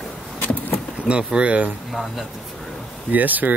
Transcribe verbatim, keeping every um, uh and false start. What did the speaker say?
No, for real. Nah, nothing for real. Yes, for real.